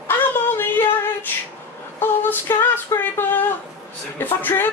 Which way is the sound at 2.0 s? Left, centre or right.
Left.